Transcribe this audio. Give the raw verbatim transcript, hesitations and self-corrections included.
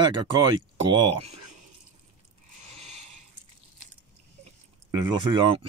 Jääkäkaikkoa. Ja tosiaan.